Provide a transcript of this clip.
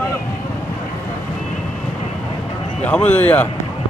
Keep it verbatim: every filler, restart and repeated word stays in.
Hier haben wir sie ja.